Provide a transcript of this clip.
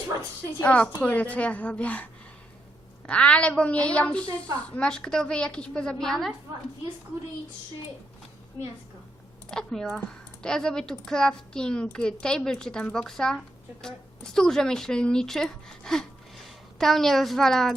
Ma 31. O kurde, co ja robię? Ale bo mnie ja A ja mam tutaj Masz krowy jakieś pozabijane? Mam dwie skóry i trzy mięska. Jak miło. To ja zrobię tu crafting table czy tam boxa. Czekaj. Stół rzemieślniczy. Tam nie rozwala.